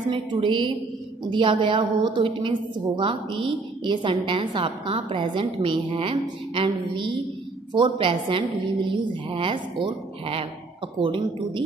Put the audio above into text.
में टुडे दिया गया हो तो it means होगा कि ये सेंटेंस आपका प्रेजेंट में है and we for present we will use has और have according to the.